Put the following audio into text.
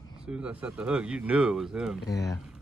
As soon as I set the hook, you knew it was him. Yeah.